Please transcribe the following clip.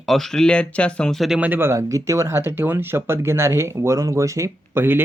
ऑस्ट्रेलियाच्या संसदेमध्ये बघा गीतेवर हात ठेवून शपथ घेणार हे वरुण घोष हे पहिले.